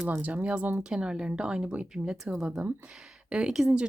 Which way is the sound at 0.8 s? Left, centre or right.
Centre.